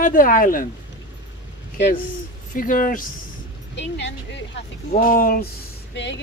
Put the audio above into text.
Other island has figures, Ingen anden ø har figurer, walls, vægge.